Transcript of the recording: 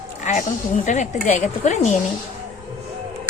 আর এখন ঘুগনিটা আমি একটা জায়গাতে করে নিয়ে নিই।